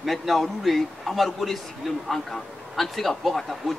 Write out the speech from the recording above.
Maintenant, olu de embargo de sigilen don an kan, an tɛ se ka bɔ ka taa o.